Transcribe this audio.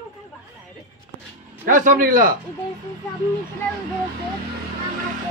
क्या सब निकला? इधर से सब निकला, उधर से।